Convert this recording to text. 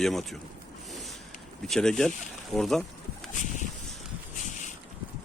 Yem atıyorum. Bir kere gel oradan.